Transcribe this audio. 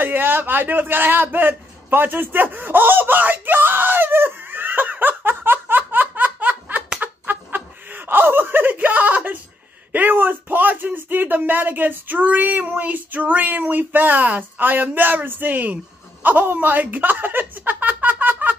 Yep, I knew it was gonna happen. Punch is still. Oh my god! Oh my gosh! He was punching Steve the Mannequin extremely, extremely fast. I have never seen. Oh my gosh!